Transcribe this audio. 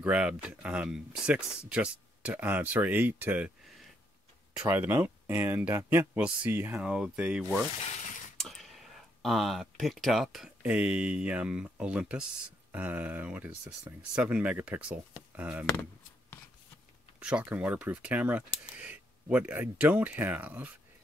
Grabbed eight to try them out, and yeah, we'll see how they work. Picked up a Olympus, what is this thing? 7 megapixel shock and waterproof camera. What I don't have